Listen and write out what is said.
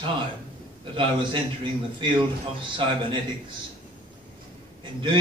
Time that I was entering the field of cybernetics. In doing